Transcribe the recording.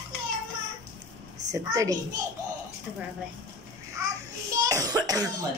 செத்தடி.